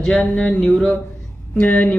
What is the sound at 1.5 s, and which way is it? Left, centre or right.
Speech, left.